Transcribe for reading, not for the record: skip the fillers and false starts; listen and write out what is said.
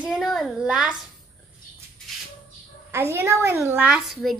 As you know in last video.